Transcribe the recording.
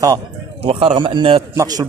واخا رغم ان تناقش.